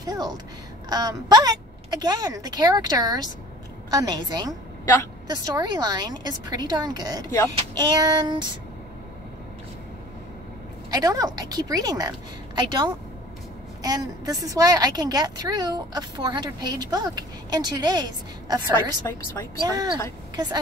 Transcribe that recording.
Filled. But again, the characters, amazing. Yeah. The storyline is pretty darn good. Yep. And I don't know. I keep reading them. And this is why I can get through a 400-page book in 2 days of hers. Swipe, swipe, swipe, swipe, swipe. Because